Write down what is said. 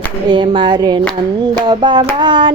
એ મારે નંદ બાબા.